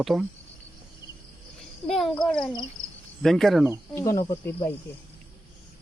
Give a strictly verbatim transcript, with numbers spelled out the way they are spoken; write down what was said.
প্রথম ব্যাংকরণ। ব্যাংকের এনো। গণপতির বাইরে।